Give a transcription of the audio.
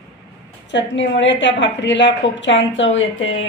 चटणीमुळे त्या भाकरीला खूप छान चव येते.